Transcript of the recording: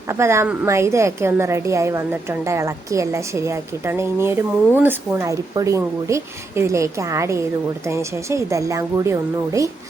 അപ്പോൾ അതാ മൈദയൊക്കെ ഒന്ന് റെഡിയായി വന്നിട്ടുണ്ട്. ഇളക്കിയെല്ലാം ശരിയാക്കിയിട്ടുണ്ട്. ഇനിയൊരു 3 സ്പൂൺ അരിപ്പൊടിയും കൂടി ഇതിലേക്ക് ആഡ് ചെയ്ത് കൊടുത്തതിന് ശേഷം ഇതെല്ലാം കൂടി ഒന്നുകൂടി